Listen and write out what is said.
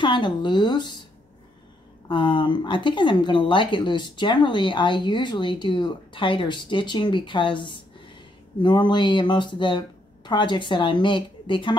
Kind of loose. I think I'm going to like it loose. Generally, I usually do tighter stitching because normally most of the projects that I make, they come